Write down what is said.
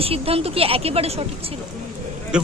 সিদ্ধান্ত কি একেবারে সঠিক ছিল?